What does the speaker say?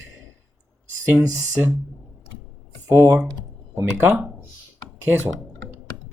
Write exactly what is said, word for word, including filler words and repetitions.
Since, for 뭡니까? 계속.